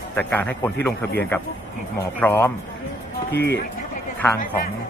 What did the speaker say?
จัดการให้คนที่ลงทะเบียนกับหมอพร้อม ที่ทางของ